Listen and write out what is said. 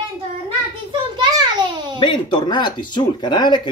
Bentornati sul canale! Bentornati sul canale.